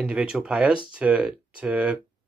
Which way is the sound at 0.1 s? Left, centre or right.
Right.